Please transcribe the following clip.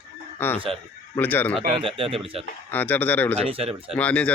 വിളിച്ചായിരുന്നു. വിളിച്ചായിരുന്നു. അദ്ദേഹത്തെ വിളിച്ചായിരുന്നു. ആ, ചേട്ടച്ചാരെ വിളിച്ചു. അനീഷാരെ വിളിച്ചായിരുന്നു. അനിയൻ.